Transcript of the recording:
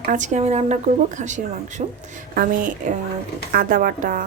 আজকে আমি রান্না করব খাসির মাংস। আমি আদা বাটা,